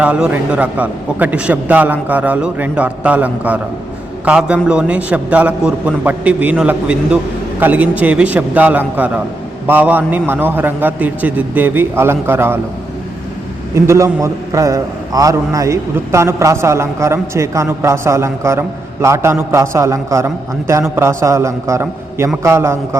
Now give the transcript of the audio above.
రెండు రకాలు. ఒకటి శబ్దాలంకారాలు, రెండు అర్థాలంకారాలు. కావ్యంలోని శబ్దాల కూర్పును బట్టి వీణులకు విందు కలిగించేవి శబ్దాలంకారాలు. భావాన్ని మనోహరంగా తీర్చిదిద్దేవి అలంకారాలు. ఇందులో ఆరు ఉన్నాయి. వృత్తానుప్రాస అలంకారం, చేకానుప్రాస అలంకారం, లాటానుప్రాస అలంకారం, అంత్యానుప్రాస అలంకారం, యమకాలంకారం.